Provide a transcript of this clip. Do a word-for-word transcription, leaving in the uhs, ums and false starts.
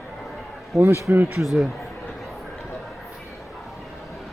on üç bin üç yüz yen.